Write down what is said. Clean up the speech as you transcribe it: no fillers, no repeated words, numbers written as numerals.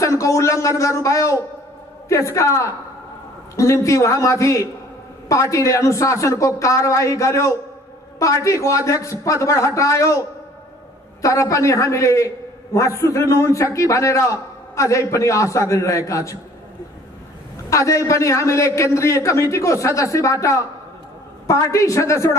को उल्लङ्घन गर्नुभयो, त्यसका निम्ति उहाँमाथि पार्टीले अनुशासनको कारवाही गर्यो, पार्टीको अध्यक्ष पदबाट हटायो। तर पनि हामीले उहाँ सुध्रिनुहुन्छ कि भनेर अझै पनि आशा गरिरहेका छौँ। अझै पनि हामीले केन्द्रीय कमिटिको सदस्यबाट, पार्टी सदस्यबाट।